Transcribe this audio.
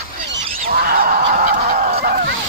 (no speech)